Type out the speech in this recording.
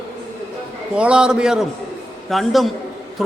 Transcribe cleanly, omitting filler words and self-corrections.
Polar ബിയറും രണ്ടും.